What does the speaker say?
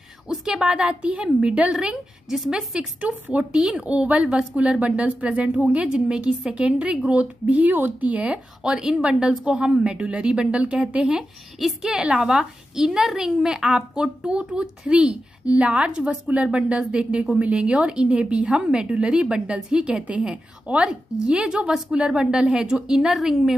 उसके बाद आती है मिडल रिंग, जिसमें 6 to 14 oval vascular bundles present होंगे, जिनमें कि सेकेंडरी ग्रोथ भी होती है और इन बंडल्स को हम मेडुलरी बंडल कहते हैं। इसके अलावा इनर रिंग में आपको 2 to 3 large vascular bundles देखने को मिलेंगे और इन्हें भी हम मेडुलरी बंडल्स ही कहते हैं। और ये जो वस्कुलर बंडल है जो इनर रिंग में